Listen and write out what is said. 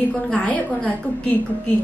Con gái cực kỳ cực kỳ.